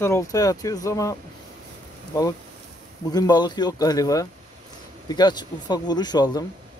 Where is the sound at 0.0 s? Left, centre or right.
Centre.